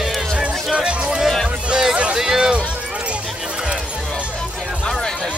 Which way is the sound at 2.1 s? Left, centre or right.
Centre.